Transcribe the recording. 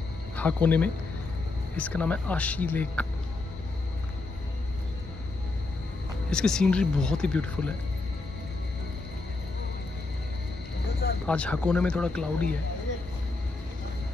हाकोने में। इसका नाम है आशी लेक। इसकी सीनरी बहुत ही ब्यूटीफुल है। आज हाकोने में थोड़ा क्लाउडी है।